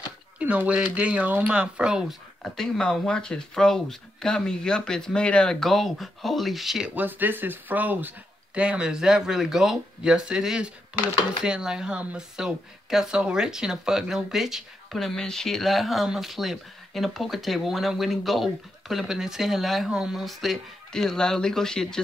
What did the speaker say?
You know what it did on my froze. I think my watch is froze. Got me up, it's made out of gold. Holy shit, what's this? Is froze. Damn, is that really gold? Yes, it is. Pull up in the sand like Hummer soap. Got so rich and a fuck no bitch. Put him in shit like Hummer slip. In a poker table when I'm winning gold. Pull up in the sand like Homer slip. Did a lot of legal shit just.